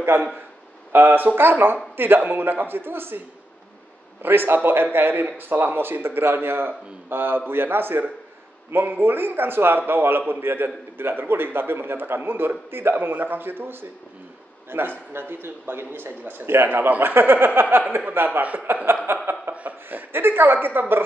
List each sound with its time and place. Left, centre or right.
0.1 s a man's voice: right
4.2 s a man's voice: right
18.7 s chuckle: right
19.9 s a man's voice: right